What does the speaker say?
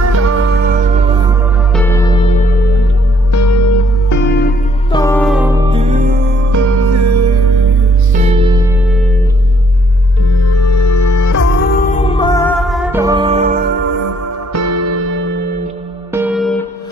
Don't do this. Oh my God.